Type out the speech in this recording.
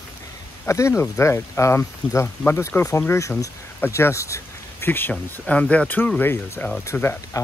At the end of the day, the mathematical formulations are just fictions, and there are two layers to that.